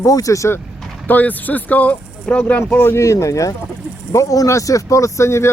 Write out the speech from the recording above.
Bójcie się, to jest wszystko program polonijny, nie? Bo u nas się w Polsce niewiele.